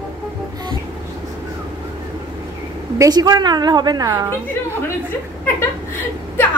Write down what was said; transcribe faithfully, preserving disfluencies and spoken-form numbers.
বেশি করে না হবে না।